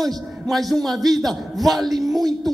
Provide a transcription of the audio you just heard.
Mas uma vida vale muito.